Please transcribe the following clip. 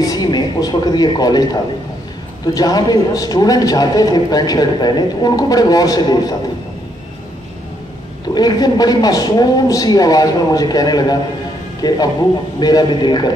इसी में उस वक्त ये कॉलेज था, तो जहाँ पे स्टूडेंट जाते थे पैंट शर्ट पहने, तो उनको बड़े गौर से देखता था। तो एक दिन बड़ी मासूम सी आवाज़ में मुझे कहने लगा कि अब्बू, मेरा भी दिल कर।